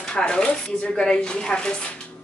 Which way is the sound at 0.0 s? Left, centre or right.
Centre.